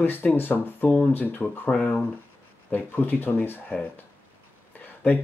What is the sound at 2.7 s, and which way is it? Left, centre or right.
Speech, left.